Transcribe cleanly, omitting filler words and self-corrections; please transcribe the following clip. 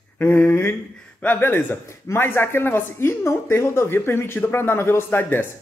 Mas beleza. Mas aquele negócio, e não ter rodovia permitida para andar na velocidade dessa.